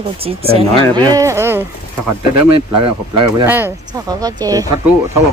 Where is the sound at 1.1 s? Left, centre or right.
Centre.